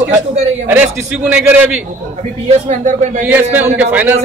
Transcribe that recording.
Arrest किसी को नहीं करे अभी। अभी पीएस में अंदर कोई पीएस में उनके फाइनेंस।